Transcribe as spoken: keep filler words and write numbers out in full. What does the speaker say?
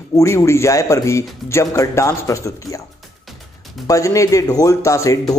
उड़ी उड़ी जाए पर भी जमकर डांस प्रस्तुत किया। बजने दे ढोल तासे ढोल।